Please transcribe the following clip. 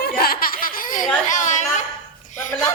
เดี๋ยว ตอนไปรับ